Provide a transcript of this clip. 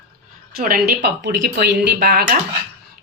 చూడండి, పప్పు ఉడికిపోయింది బాగా.